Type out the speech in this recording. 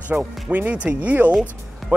So we need to yield, but